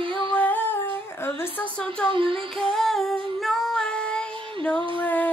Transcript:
Aware of the stuff, so don't really care. No way, no way.